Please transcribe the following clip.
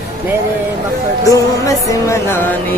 मेरे मखदूम सिमनानी।